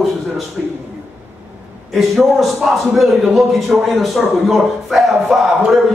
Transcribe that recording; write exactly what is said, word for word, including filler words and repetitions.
Voices that are speaking to you. It's your responsibility to look at your inner circle, your Fab Five, whatever.